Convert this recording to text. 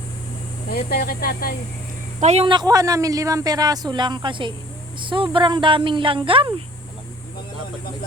Tayo tayo kay tatay. Tayong nakuha namin 5 peraso lang kasi sobrang daming langgam. Dapat may